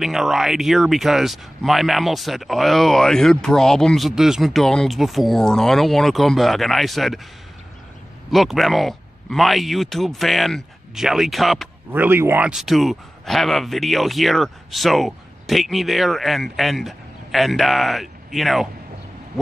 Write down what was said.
A ride here because my mammal said, oh, I had problems at this McDonald's before and I don't want to come back. And I said, look, Mammal, my YouTube fan, Jellycup, really wants to have a video here, so take me there and you know,